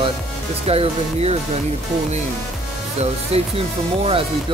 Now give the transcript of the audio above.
But this guy over here is going to need a cool name. So stay tuned for more as we build.